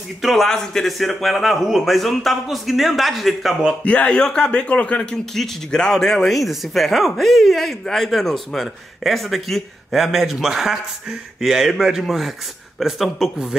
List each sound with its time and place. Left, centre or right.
0.2 s speech: centre
3.8 s speech: centre
5.1 s speech: centre